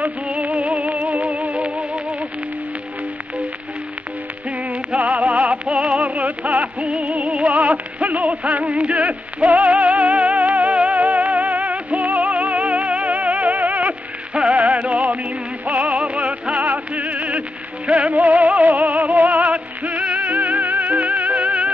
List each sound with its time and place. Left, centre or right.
0.0 s music: right
4.5 s music: right